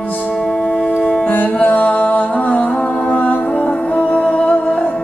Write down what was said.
And I.